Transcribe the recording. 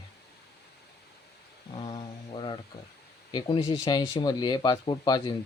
वराडकर 1986मधली आहे. 5 फूट 5 इंच.